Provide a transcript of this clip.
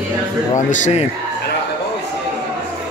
We're on the scene.